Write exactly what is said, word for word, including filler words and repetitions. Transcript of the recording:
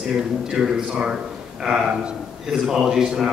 Near and dear to his heart. Um, his apologies for not.